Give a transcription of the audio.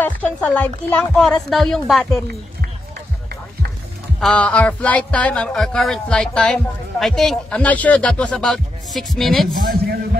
Question sa live, ilang oras daw yung battery? Our flight time, our current flight time, I think, I'm not sure, that was about 6 minutes.